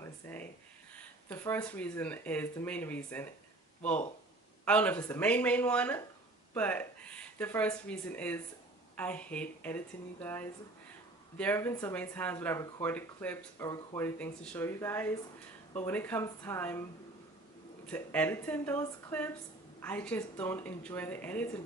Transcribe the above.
To say. The first reason is the main reason. Well, I don't know if it's the main, main one, but the first reason is I hate editing, you guys. There have been so many times when I recorded clips or recorded things to show you guys, but when it comes time to editing those clips, I just don't enjoy the editing.